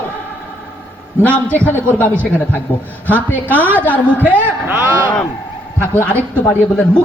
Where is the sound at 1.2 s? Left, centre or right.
Centre.